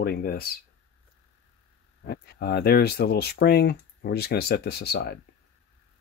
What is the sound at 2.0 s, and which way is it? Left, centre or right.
Speech, left.